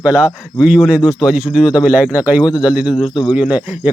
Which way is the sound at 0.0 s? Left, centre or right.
Right.